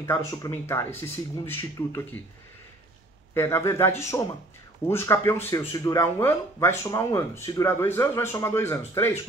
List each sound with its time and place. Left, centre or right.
0.0 s speech: centre
3.3 s speech: centre